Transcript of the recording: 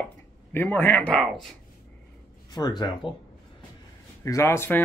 Need more hand towels, for example. Exhaust fan.